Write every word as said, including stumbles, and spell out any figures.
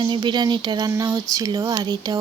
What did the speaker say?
এখানে বিরিয়ানিটা রান্না হচ্ছিল আর এটাও।